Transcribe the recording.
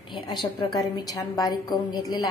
हे अशा प्रकारे मी छान बारीक करून घेतलेलं.